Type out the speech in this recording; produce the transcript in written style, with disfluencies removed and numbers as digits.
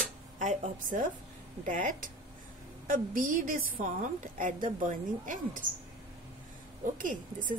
I observe that a bead is formed at the burning end. Okay, this is